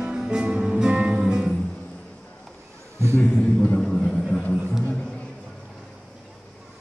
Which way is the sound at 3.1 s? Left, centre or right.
Left.